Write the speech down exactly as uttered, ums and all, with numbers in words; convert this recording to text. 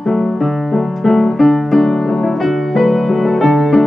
(no speech)